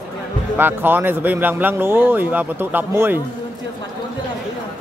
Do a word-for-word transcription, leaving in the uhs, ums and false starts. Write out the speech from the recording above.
បាទខនេះសវីម្លឹងម្លឹងលួយបាទបន្ទុដប់មួយ។